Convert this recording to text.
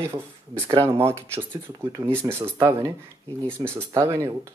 В безкрайно малки частици, от които ние сме съставени, и ние сме съставени от